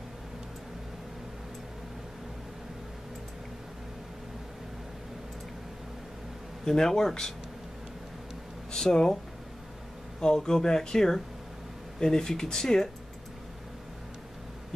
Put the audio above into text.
And that works. So I'll go back here, and if you could see it,